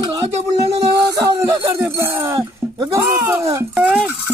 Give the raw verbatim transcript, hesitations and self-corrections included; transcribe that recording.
ರಾಜ.